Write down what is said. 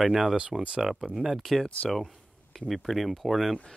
Right now this one's set up with MedKit, so it can be pretty important.